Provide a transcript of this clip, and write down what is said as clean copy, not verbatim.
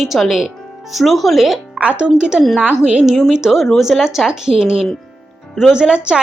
চলে। ফ্লু হলে আতঙ্কিত না হয়ে নিয়মিত রোজেলা চা খেয়ে নিন। রোজেলা চা।